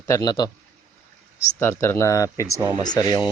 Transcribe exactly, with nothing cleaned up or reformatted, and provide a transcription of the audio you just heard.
Starter na to. Starter na feeds mga master yung.